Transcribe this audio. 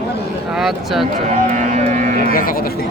আচ্ছা আচ্ছা।